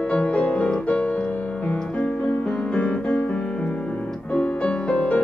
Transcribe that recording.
(no speech)